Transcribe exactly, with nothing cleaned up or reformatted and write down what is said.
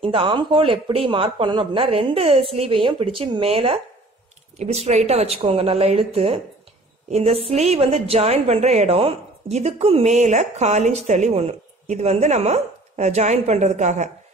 இந்த ஆம் ஹோல் எப்படி மார்க் பண்ணணும் அப்படின்னா ரெண்டு ஸ்லீவையும் பிடிச்சி மேலே இப்படி ஸ்ட்ரைட்டாக வச்சுக்கோங்க, நல்லா இழுத்து. இந்த ஸ்லீவ் வந்து ஜாயின் பண்ணுற இடம் இதுக்கு மேலே கால் இன்ச் தள்ளி ஒன்று, இது வந்து நம்ம ஜாயின் பண்ணுறதுக்காக.